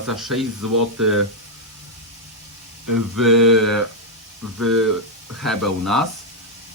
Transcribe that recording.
Za 6 zł w Hebe u nas.